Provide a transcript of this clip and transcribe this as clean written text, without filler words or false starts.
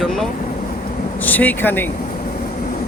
জন্য সেইখানেই।